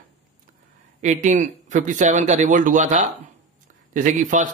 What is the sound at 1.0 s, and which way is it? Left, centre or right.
Speech, right.